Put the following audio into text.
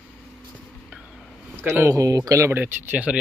ओहो, कलर बड़े अच्छे अच्छे हैं सर।